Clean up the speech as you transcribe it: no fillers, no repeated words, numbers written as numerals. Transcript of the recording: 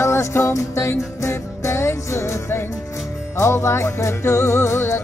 Alles komt, denk met deze vent. Al wat je doet, dat.